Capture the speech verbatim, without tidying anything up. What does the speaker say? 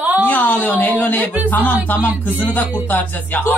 Niye ağlıyorsun Hello Neighbor? Tamam tamam, kızını da kurtaracağız ya.